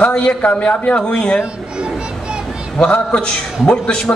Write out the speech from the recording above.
ये कामयाबियां हुई हैं, वहाँ कुछ मुल्क दुश्मन।